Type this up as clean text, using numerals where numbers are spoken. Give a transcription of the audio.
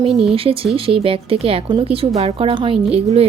আমি নিয়ে এসেছি সেই ব্যাগ থেকে এখনও কিছু বার করা হয়নি, এগুলো।